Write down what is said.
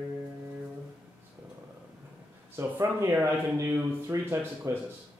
So from here, I can do three types of quizzes.